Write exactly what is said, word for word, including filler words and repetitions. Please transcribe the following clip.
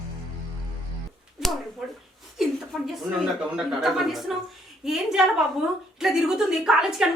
వాడు, వాడు ఎంత పని చేస్తున్నావు? ఉండక్క, ఉండక్క, ఎంత పని చేస్తున్నావు? ఏం చేయాలి బాబు? ఇట్లా తిరుగుతుంది కాలేజ్కి.